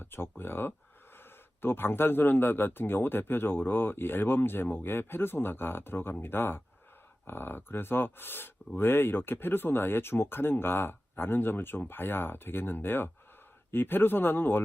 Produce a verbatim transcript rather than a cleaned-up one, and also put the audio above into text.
졌고요. 또 방탄소년단 같은 경우 대표적으로 이 앨범 제목에 페르소나가 들어갑니다. 아, 그래서 왜 이렇게 페르소나에 주목하는가라는 점을 좀 봐야 되겠는데요. 이 페르소나는 원래